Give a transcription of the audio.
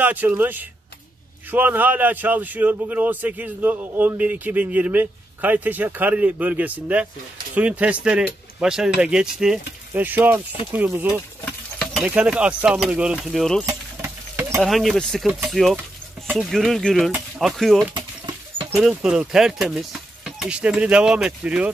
Açılmış. Şu an hala çalışıyor. Bugün 18.11.2020 Kaytepe Karili bölgesinde suyun testleri başarıyla geçti ve şu an su kuyumuzu mekanik aksamını görüntülüyoruz. Herhangi bir sıkıntısı yok. Su gürül gürül akıyor. Pırıl pırıl tertemiz. İşlemini devam ettiriyor.